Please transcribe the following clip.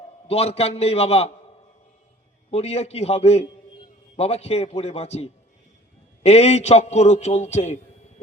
দরকার নেই বাবা, পড়িয়ে কি হবে বাবা, খেয়ে পড়ে বাঁচি। এই চক্কর চলছে।